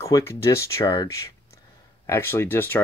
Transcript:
Quick discharge. Actually, discharge.